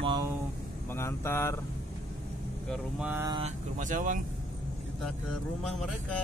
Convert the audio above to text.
Mau mengantar ke rumah siapa, Bang? Kita ke rumah mereka.